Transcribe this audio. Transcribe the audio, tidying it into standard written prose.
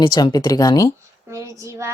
చంపితిరి గాని మీరు.